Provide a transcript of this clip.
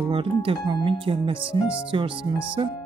Devamı gelmesini istiyorsanız.